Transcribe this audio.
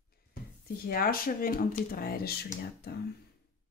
Die Herrscherin und die 3 der Schwerter.